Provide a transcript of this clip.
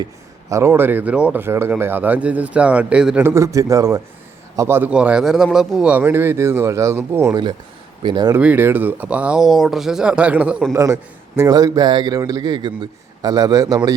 ആ റോഡരികത്തിൽ ഓട്ടോറിക്ഷ കിടക്കണ്ടേ, അതാന്ന് വെച്ചാൽ സ്റ്റാർട്ട് ചെയ്തിട്ടാണ് നിർത്തിയിട്ടുണ്ടായിരുന്നത്. അപ്പോൾ അത് കുറേ നേരം നമ്മൾ പോകാൻ വേണ്ടി വെയിറ്റ് ചെയ്തിരുന്നു, പക്ഷേ അതൊന്നും പോകണില്ല. പിന്നെ അങ്ങോട്ട് വീഡിയോ എടുത്തു. അപ്പോൾ ആ ഓട്ടോറിക്ഷ സ്റ്റാർട്ടാക്കണ സൗണ്ടാണ് നിങ്ങൾ ബാക്ക്ഗ്രൗണ്ടിൽ കേൾക്കുന്നത്, അല്ലാതെ നമ്മുടെ.